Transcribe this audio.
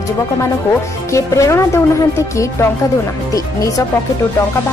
ଯୁବକମାନଙ୍କୁ କିଏ ପ୍ରେରଣା ଦେଉନାହାନ୍ତି କି ଟଙ୍କା ଦେଉନାହାନ୍ତି, ନିଜ ପକେଟରୁ ଟଙ୍କା।